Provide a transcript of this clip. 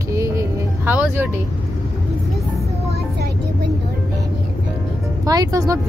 Okay, how was your day? It was so excited, but not very excited. Why it was not